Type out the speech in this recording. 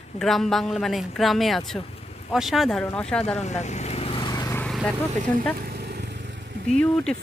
গ্রাম বাংলা, মানে গ্রামে আছো। অসাধারণ অসাধারণ লাগে। দেখো পেছনটা বিউটিফুল।